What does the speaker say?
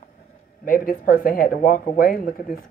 Maybe this person had to walk away. Look at this.